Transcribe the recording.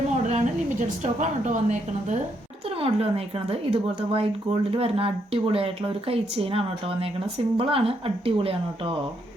മോഡലാണ്, ലിമിറ്റഡ് സ്റ്റോക്കാണ് കേട്ടോ വന്നേക്കണത്. അടുത്തൊരു മോഡൽ വന്നേക്കണത് ഇതുപോലത്തെ വൈറ്റ് ഗോൾഡിൽ വരുന്ന അടിപൊളിയായിട്ടുള്ള ഒരു കൈ ചെയിനാണ് കേട്ടോ വന്നേക്കണത്. സിമ്പിളാണ്, അടിപൊളിയാണ് കേട്ടോ.